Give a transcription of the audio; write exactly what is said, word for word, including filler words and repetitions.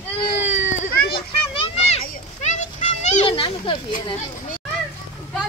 មានណាមិនឃើញព្រាណា។